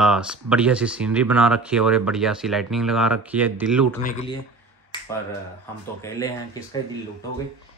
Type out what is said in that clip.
बढ़िया सी सीनरी बना रखी है और ये बढ़िया सी लाइटनिंग लगा रखी है दिल लूटने के लिए। पर हम तो अकेले हैं, किसका दिल लूटोगे।